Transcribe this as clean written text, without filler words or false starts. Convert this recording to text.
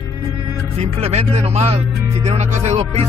Simplemente nomás, si tiene una casa de 2 pisos.